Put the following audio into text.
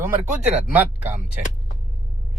અમારે ગુજરાતમાં જ કામ છે.